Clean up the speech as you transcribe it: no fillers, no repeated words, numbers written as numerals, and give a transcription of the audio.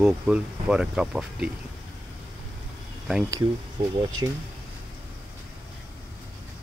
Gokul for a cup of tea. Thank you for watching.